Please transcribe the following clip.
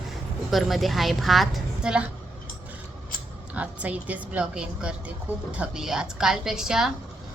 कुकरमध्ये हाय भात. चला, आजचा इथेच ब्लॉग एंड करते. खूप थकली आज कालपेक्षा.